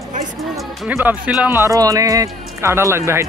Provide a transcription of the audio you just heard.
আমি ভাবছিলাম আরো অনেক আডা লাগবে।